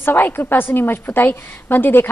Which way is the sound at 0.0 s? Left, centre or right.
Left.